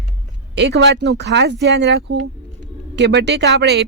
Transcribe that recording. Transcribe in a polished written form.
એક વાતનું ખાસ ધ્યાન રાખવું કે બટેકા આપણે